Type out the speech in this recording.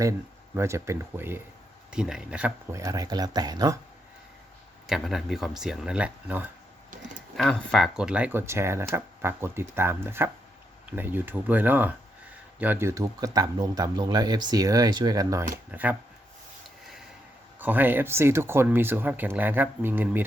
ล่นไม่ว่าจะเป็นหวยที่ไหนนะครับหวยอะไรก็แล้วแต่เนาะ การพนันมีความเสี่ยงนั่นแหละเนาะ อ้าวฝากกดไลค์กดแชร์นะครับฝากกดติดตามนะครับ ใน YouTube ด้วยเนาะ ยอด YouTube ก็ต่ำลงต่ำลงแล้ว FC เอ้ยช่วยกันหน่อยนะครับ ขอให้ FC ทุกคนมีสุขภาพแข็งแรงครับ มีเงินมี